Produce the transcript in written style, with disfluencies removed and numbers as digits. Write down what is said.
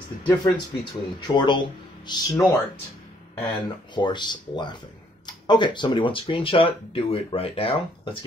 The difference between chortle, snort, and horse laughing. Okay, somebody wants a screenshot, do it right now. Let's get